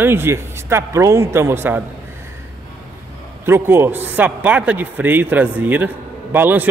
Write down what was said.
Ranger está pronta, moçada. Trocou sapata de freio traseira, balanceou.